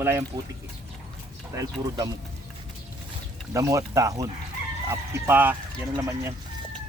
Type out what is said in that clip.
Wala yung putik eh. Dahil puro damo. Damo at dahon. Ipa, yan ang laman yan.